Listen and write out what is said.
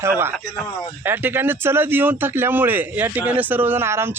हो का? या ठिकाणी चलत येऊन थकल्यामुळे या ठिकाणी सर्वजण आराम.